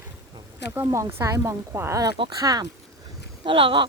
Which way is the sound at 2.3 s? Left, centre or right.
Right.